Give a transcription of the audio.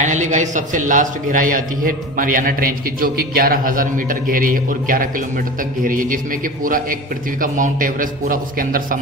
Finally guys सबसे last गहराई आती है मरियाना ट्रेंच की, जो कि 11,000 मीटर गहरी है और 11 किलोमीटर तक गहरी है, जिसमें कि पूरा एक पृथ्वी का माउंट एवरेस्ट पूरा उसके अंदर समा।